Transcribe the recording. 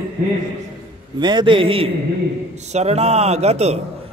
मे देहि शरणागत।